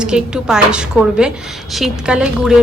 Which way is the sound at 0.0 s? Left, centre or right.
Centre.